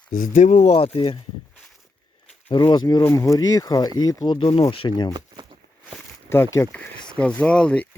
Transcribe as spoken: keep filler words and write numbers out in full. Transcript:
Здивувати розміром горіха і плодоношенням. Так як сказали.